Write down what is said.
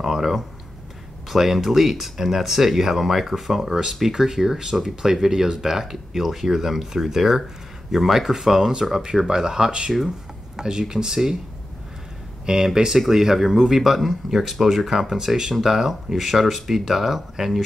Auto, play and delete, and that's it. You have a microphone or a speaker here, so if you play videos back, you'll hear them through there. Your microphones are up here by the Hotshoe, as you can see. And basically you have your movie button, your exposure compensation dial, your shutter speed dial, and your